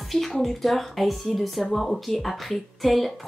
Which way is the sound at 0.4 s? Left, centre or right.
Centre.